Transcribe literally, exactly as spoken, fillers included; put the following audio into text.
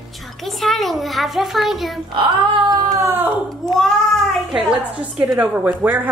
Chucky's hiding. You have to find him. Oh, why? Okay, let's just get it over with. Where have